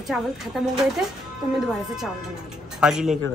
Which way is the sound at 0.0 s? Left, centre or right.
Centre.